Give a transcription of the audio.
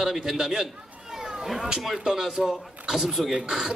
사람이 된다면 춤을 떠나서 가슴속에 큰.